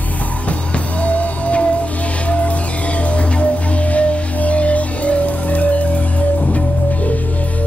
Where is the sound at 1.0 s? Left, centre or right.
Left.